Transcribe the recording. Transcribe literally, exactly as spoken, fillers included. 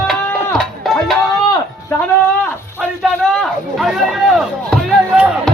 ஐயோ தானா, அடி தானா, ஐயோ ஐயோ.